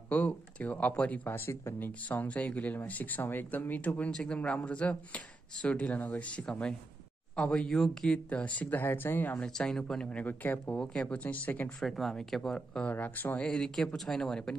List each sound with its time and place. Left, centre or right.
0.1 s speech: centre; by 1.9 s left
2.0 s speech: centre
8.3 s speech: centre
9.5 s speech: centre
10.0 s speech: left
10.8 s speech: centre
11.8 s speech: centre
12.9 s speech: left
13.5 s speech: centre